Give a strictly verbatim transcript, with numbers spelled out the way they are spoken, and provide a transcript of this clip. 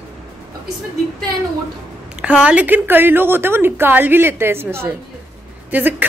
अब इसमें दिखते हैं नोट। हाँ, लेकिन कई लोग होते हैं वो निकाल भी लेते हैं इसमें से, जैसे।